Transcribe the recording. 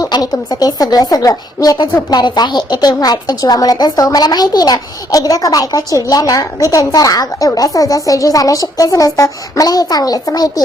आणि तुमचं ते सगळं सगळं. मी आता झोपणारच आहे. तेव्हाच जीवा म्हणत असतो, मला माहिती आहे ना, एकदा का बायका चिडल्या ना की त्यांचा राग एवढा सहजासहजी जाणं शक्यच नसतं. मला हे चांगलंच माहिती.